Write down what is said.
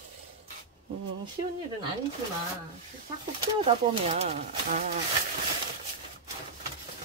쉬운 일은 아니지만 자꾸 키우다 보면.